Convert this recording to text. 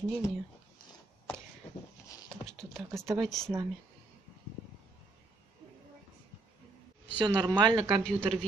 Так что так, оставайтесь с нами. Все нормально, компьютер.